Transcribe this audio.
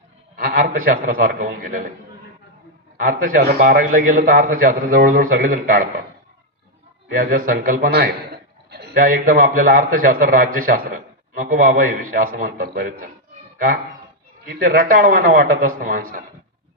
हा अर्थशास्त्रासारखं होऊन गेलेलं आहे. अर्थशास्त्र 12वीला गेलं तर अर्थशास्त्र जवळजवळ सगळेजण टाळतात. त्या ज्या संकल्पना आहेत त्या एकदम आपल्याला अर्थशास्त्र, राज्यशास्त्र नको बाबा हे विषय असं म्हणतात बरेच जण. का की ते रटाळवाणं वाटत असतं माणसाला.